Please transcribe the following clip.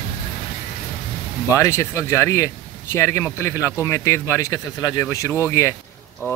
बारिश इस वक्त जारी है। शहर के मुख्तलिफ़ इलाकों में तेज़ बारिश का सिलसिला जो है वो शुरू हो गया है। और।